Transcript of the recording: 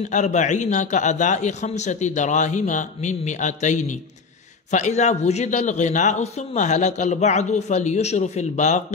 40 كأداء 5 دراهم من 200. فإذا وجد الغناء ثم هلك البعض فليشرف الباقي.